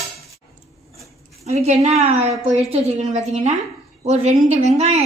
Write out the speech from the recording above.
அதுக்கு என்ன இப்போ எடுத்து வச்சுருக்கேன்னு பார்த்தீங்கன்னா, ஒரு 2 வெங்காயம்.